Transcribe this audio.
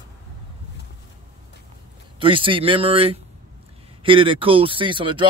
Three-seat memory, heated and cooled seats on the driver's.